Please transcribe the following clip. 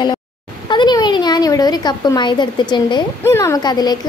അതിനുവേണ്ടി ഞാനിവിടെ ഒരു കപ്പ് മൈദ എടുത്തിട്ടുണ്ട്. ഇനി നമുക്കതിലേക്ക്